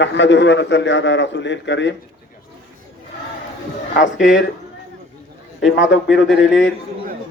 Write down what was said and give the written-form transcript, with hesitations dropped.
নাহমাদুহু ওয়া নুসাল্লি আলা রাসূলিল কারীম। আজকের এই মাদক বিরোধী র্যালির